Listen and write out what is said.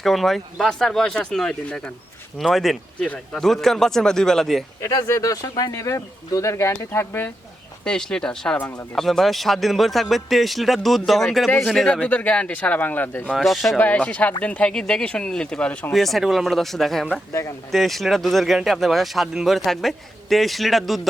কেমন ভাই? বাচ্চার বয়স আছে 9 দিন, দেখেন। 9 দিন। জি ভাই। দুধ কেমন পাচ্ছেন ভাই দুই বেলা দিয়ে? এটা যে দর্শক ভাই নেবে দুধের গ্যারান্টি থাকবে 23 লিটার সারা বাংলাদেশ। আপনার ভাই 7 দিন ভরে থাকবে 23 লিটার দুধ দহন করে বুঝে নিয়ে যাবে। দুধের গ্যারান্টি সারা বাংলাদেশ। দর্শক ভাই এসে 7 দিন থাকি দেখি শুনে নিতে পারে, সমস্যা প্রিয় সাইডগুলো আমরা দর্শক দেখাই আমরা। দেখেন ভাই। 23 লিটার দুধের গ্যারান্টি আপনার বাসায় 7 দিন ভরে থাকবে 23 লিটার দুধ।